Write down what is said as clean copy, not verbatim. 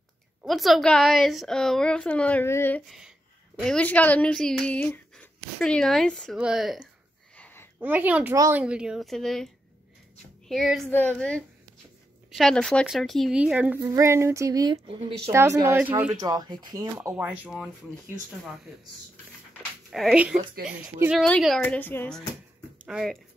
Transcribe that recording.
What's up, guys? We're with another video. We just got a new TV. Pretty nice, but we're making a drawing video today. Here's the vid. Just had to flex our TV, our brand new TV. We're gonna be showing you guys how to draw Hakeem Olajuwon from the Houston Rockets. Alright. Let's get into it. He's a really good artist, guys. Alright.